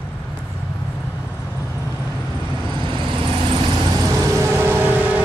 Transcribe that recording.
(no speech)